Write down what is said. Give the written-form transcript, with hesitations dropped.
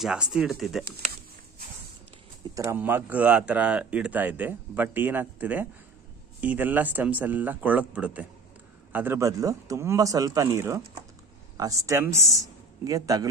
ಜಾಸ್ತಿ ಇಡ್ತಿದ್ದೆ, ಈ ಥರ ಮಗ್ ಆ ಥರ ಇಡ್ತಾ ಇದ್ದೆ. ಬಟ್ ಏನಾಗ್ತಿದೆ, ಇದೆಲ್ಲ ಸ್ಟೆಮ್ಸ್ ಎಲ್ಲ ಕೊಳತ್ ಬಿಡುತ್ತೆ. ಅದ್ರ ಬದಲು ತುಂಬ ಸ್ವಲ್ಪ ನೀರು ಆ ಸ್ಟೆಮ್ಸ್ಗೆ.